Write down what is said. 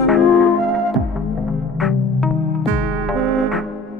(no speech)